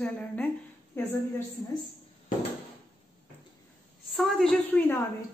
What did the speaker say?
Üzerlerine yazabilirsiniz. Sadece su ilave.